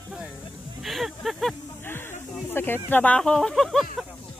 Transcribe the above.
It's okay. Trabaho.